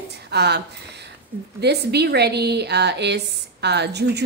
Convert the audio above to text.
This Be Ready is Juju.